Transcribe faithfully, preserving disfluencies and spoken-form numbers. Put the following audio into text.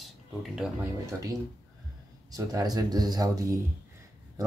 Boot into M I U I thirteen. So that is it. This is how the